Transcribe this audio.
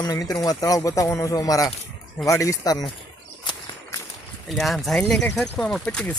તમને મિત્રો હું આ તળાવ બતાવવાનો છું અમારા વાડી વિસ્તારનું. એટલે આમ જઈને કંઈ ખરખું આમાં 25.